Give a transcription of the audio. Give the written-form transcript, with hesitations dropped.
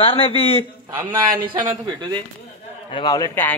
नाही बी. थांब ना, निशाणा तू भेटू दे. अरे बावलेट काय.